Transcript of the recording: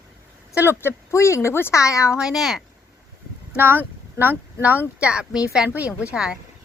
สรุปจะผู้หญิงหรือผู้ชายเอาให้แน่ น้องน้องน้องจะมีแฟนผู้หญิงผู้ชาย